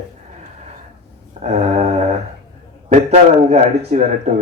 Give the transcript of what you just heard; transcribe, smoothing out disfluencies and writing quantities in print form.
பெத்தவங்க அடித்து விரட்டும்.